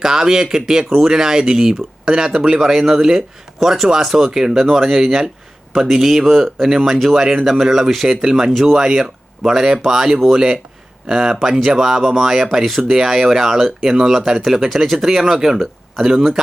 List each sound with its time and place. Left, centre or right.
0.0 s speech: centre